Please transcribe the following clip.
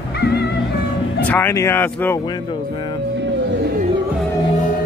Tiny ass little windows, man.